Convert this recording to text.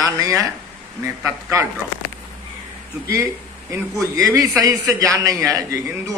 नहीं है, उन्हें तत्काल ड्रॉप। क्योंकि इनको ये भी सही से ज्ञान नहीं है कि हिंदू।